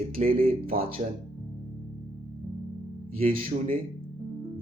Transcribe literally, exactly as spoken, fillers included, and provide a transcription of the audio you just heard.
घेतलेले वाचन. येशूने.